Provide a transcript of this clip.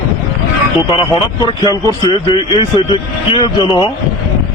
তো তারা হঠাৎ করে খেয়াল করছে যে এই সাইডে কে যেন।